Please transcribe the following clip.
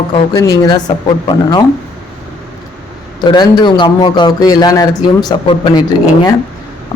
அக்காவுக்கு நீங்கள் தான் சப்போர்ட் பண்ணணும். தொடர்ந்து உங்கள் அம்மு அக்காவுக்கு எல்லா நேரத்துலையும் சப்போர்ட் பண்ணிகிட்ருக்கீங்க.